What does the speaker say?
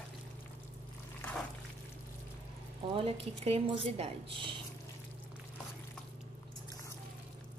Olha que cremosidade.